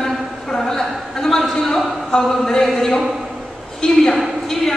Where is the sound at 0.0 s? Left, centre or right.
Centre.